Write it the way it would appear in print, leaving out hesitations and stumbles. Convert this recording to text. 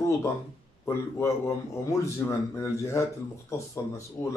مفروضا وملزما من الجهات المختصة المسؤولة.